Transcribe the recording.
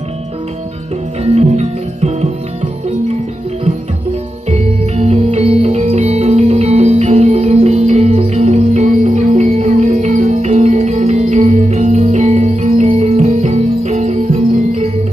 (no speech)